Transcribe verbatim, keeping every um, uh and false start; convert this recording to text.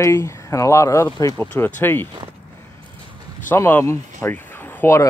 Me and a lot of other people to a T. Some of them are what